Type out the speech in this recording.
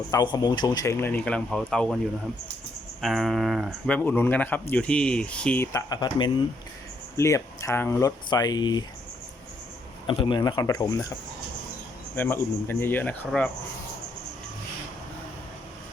เตาขโมงโชงเชงเลยนี่กำลังเผาเตากันอยู่นะครับ แวะมาอุดหนุนกันนะครับ อยู่ที่คีตะอพาร์ตเมนต์ เลียบทางรถไฟ อำเภอเมืองนครปฐมนะครับ แวะมาอุดหนุนกันเยอะๆนะครับ